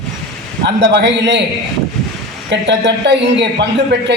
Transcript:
அந்த வகையிலே கிட்டத்தட்ட இங்கே பங்கு பெற்ற